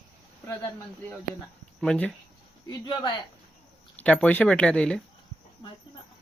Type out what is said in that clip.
प्रधानमंत्री योजना. म्हणजे? विधवा बाया. काय पैसे भेटले त्याले? माहिती ना.